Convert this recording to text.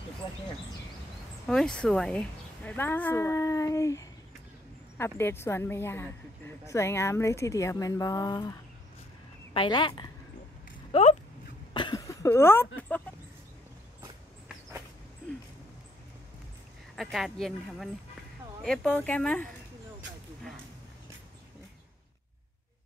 โอ้ย สวย บ๊ายบาย อัปเดตสวนแม่ย่า สวยงามเลยทีเดียวแม่นบ่ ไปแล้ว อุ๊บ อุ๊บ อากาศเย็นค่ะวันนี้ เอโปแกมา